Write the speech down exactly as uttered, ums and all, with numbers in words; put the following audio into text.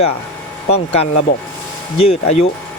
อป้องกันระบบ ยืดอายุ